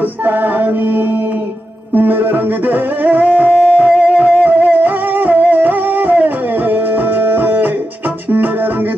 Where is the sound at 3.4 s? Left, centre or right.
Centre.